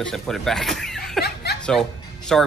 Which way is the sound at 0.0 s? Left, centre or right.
Centre.